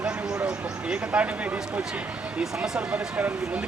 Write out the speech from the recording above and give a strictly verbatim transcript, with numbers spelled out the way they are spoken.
అందరినీ కూడా ఒక ఏకతాటిపై తీసుకొచ్చి ఈ సమస్యల పరిష్కారానికి ముందు.